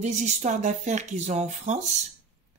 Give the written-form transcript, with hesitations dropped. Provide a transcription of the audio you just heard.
Des histoires d'affaires qu'ils ont en France.